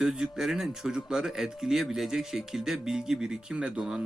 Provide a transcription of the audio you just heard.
Sözcüklerinin çocukları etkileyebilecek şekilde bilgi birikim ve donanım.